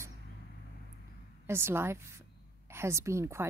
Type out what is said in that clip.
As life has been quite